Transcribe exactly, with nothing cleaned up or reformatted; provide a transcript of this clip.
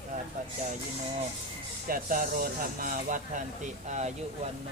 ปจายโน จัตตารโอธรรมาวัฏันติอายุวันโน